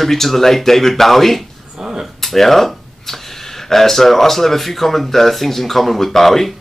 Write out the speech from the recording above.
Tribute to the late David Bowie. Oh. Yeah. So Arsenal have a few common things in common with Bowie.